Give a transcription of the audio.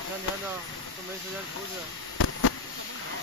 天天的都没时间出去。